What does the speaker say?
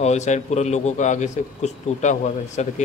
और इस साइड पूरा लोगों का आगे से कुछ टूटा हुआ था हिस्सा देखिए।